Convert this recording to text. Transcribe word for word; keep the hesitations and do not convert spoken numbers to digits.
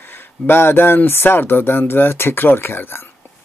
بعداً سر دادند و تکرار کردند.